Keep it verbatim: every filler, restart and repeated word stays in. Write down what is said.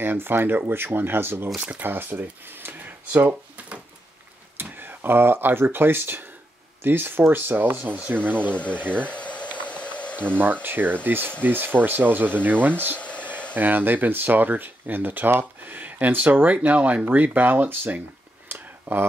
And find out which one has the lowest capacity. So uh, I've replaced these four cells. I'll zoom in a little bit here. They're marked here. These, these four cells are the new ones, and they've been soldered in the top. And so right now I'm rebalancing uh,